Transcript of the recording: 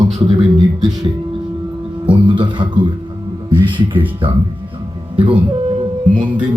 পরমহংসদেবের নির্দেশে অন্নদা ঠাকুর ঋষিকেশ যান এবং মন্দির।